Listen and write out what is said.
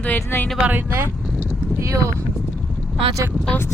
എന്തുവായിരുന്നു അതിന് പറയുന്നത്? അയ്യോ, ആ ചെക്ക് പോസ്റ്റ്.